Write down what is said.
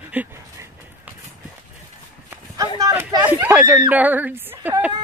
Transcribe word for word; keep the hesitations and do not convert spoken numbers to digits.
I'm not a best. You guys are nerds.